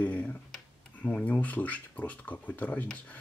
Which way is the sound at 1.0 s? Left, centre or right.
Left.